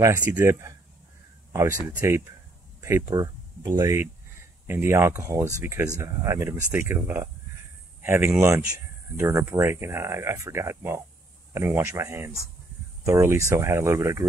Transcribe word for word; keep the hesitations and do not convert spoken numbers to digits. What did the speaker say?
Plasti Dip, obviously the tape, paper, blade, and the alcohol is because uh, I made a mistake of uh, having lunch during a break, and I, I forgot, well, I didn't wash my hands thoroughly, so I had a little bit of grease.